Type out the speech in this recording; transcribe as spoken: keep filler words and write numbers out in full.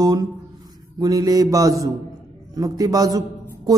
गुणिले बाजू. मग ती बाजू.